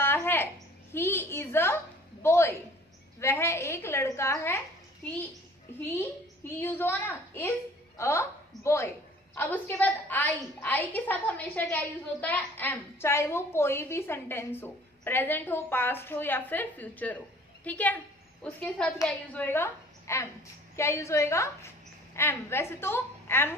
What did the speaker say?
है। He is a boy, वह एक लड़का है। ही यूज हुआ ना, is a boy. अब उसके बाद आई के साथ हमेशा क्या यूज होता है? एम, चाहे वो कोई भी सेंटेंस हो, प्रेजेंट हो, पास्ट हो या फिर फ्यूचर हो, ठीक है। उसके साथ क्या यूज होएगा? एम। क्या यूज होएगा? एम। वैसे तो एम।